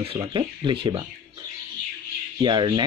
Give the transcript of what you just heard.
তোমালোকে লিখিবা। ইয়াৰ।